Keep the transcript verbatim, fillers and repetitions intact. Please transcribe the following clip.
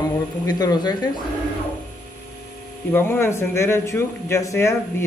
Mover un poquito los ejes y vamos a encender el chuck, ya sea